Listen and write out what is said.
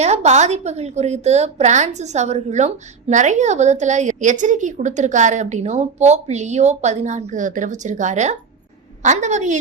பாதிப்புகள் குறித்து பிரான்சிஸ் அவர்களும் நிறைய விதத்துல எச்சரிக்கை கொடுத்திருக்காரு அப்படின்னு போப் லியோ 14 தெரிவிச்சிருக்காரு. அந்த வகையில்